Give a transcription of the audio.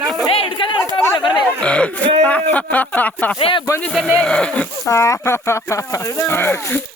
ಏ, ಹಿಡ್ಕೊಂಡ್ರೆ ಹಿಡ್ಕೊಂಡ್ರೆ ಬರ್ಲಿ. ಏ, ಬಂದಿದ್ದಲ್ಲಿ.